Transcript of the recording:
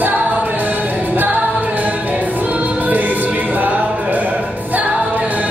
Louder and louder than They speak louder. Louder.